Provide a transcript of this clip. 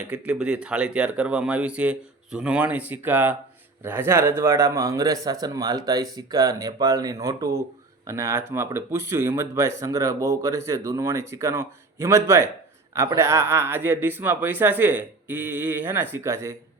કેટલી બધી થાળી તૈયાર કરવામાં આવી છે. જૂનવાણી સિક્કા, રાજા રજવાડામાં અંગ્રેજ શાસનમાં હાલતા એ સિક્કા, નેપાળની નોટું. અને હાથમાં આપણે પૂછ્યું, હિંમતભાઈ સંગ્રહ બહુ કરે છે જૂનવાણી સિક્કાનો. હિંમતભાઈ, આપણે આ જે ડીશમાં પૈસા છે એ હેના સિક્કા છે?